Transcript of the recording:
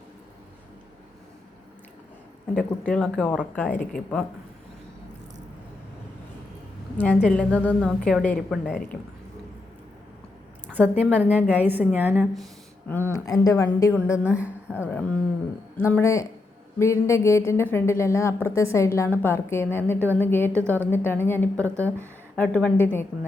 എന്റെ കുട്ടികളൊക്കെ ഉറക്കമായിരിക്കും ഇപ്പം. ഞാൻ ചെല്ലുന്നത് നോക്കി അവിടെ ഇരിപ്പുണ്ടായിരിക്കും. സത്യം പറഞ്ഞാൽ ഗൈസ്, ഞാൻ എന്റെ വണ്ടി കൊണ്ടുവന്ന് നമ്മുടെ വീടിന്റെ ഗേറ്റിന്റെ ഫ്രണ്ടിലല്ല, അപ്പുറത്തെ സൈഡിലാണ് പാർക്ക് ചെയ്യുന്നത്. എന്നിട്ട് വന്ന് ഗേറ്റ് തുറന്നിട്ടാണ് ഞാൻ ഇപ്പുറത്ത് ആയിട്ട് വണ്ടി നീക്കുന്നത്.